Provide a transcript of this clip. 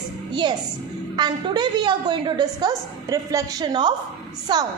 Yes. And today we are going to discuss reflection of sound.